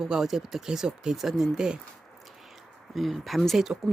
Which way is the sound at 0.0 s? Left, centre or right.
Centre.